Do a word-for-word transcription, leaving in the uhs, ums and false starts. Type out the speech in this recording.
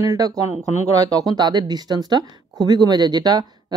খনন করা হয়, তখন তাদের ডিস্টেন্সটা খুবই কমে যায়, যেটা।